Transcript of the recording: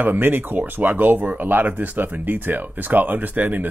I have a mini course where I go over a lot of this stuff in detail. It's called Understanding the